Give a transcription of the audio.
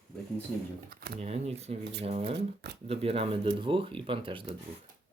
Jak nic nie widział. Nie, nic nie widziałem. Dobieramy do dwóch i pan też do dwóch.